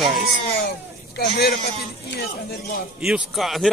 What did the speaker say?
Carneiro a partir de 500, carneiro macho. E os carneiros.